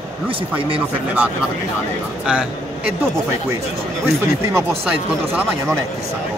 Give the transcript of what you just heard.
Lui si fa i meno per levate, ma perché ne leva. E dopo fai questo. Questo di prima post side contro Salamagna non è chissà cosa.